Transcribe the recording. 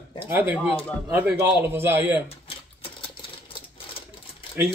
I think all of us are, yeah. And you